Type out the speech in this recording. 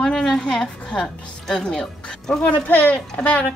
1.5 cups of milk. We're going to put about a